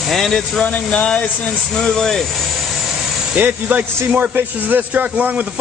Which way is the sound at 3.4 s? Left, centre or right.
Right.